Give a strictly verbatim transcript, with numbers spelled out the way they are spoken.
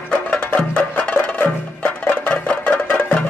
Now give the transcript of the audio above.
(no speech)